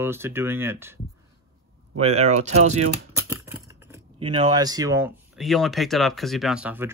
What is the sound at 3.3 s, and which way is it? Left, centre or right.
Speech, centre.